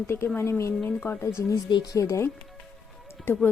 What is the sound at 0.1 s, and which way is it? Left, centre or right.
Speech, left.